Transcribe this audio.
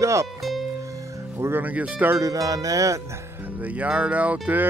Up. We're going to get started on that. The yard out there.